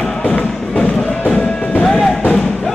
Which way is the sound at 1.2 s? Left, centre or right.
Left.